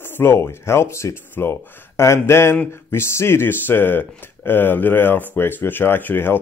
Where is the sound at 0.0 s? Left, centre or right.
Left.